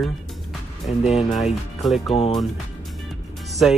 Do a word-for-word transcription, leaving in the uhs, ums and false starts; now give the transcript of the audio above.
And then I click on save.